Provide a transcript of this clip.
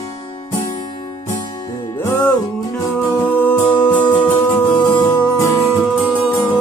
But oh no.